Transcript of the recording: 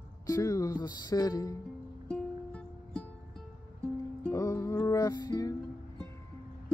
To the city of refuge.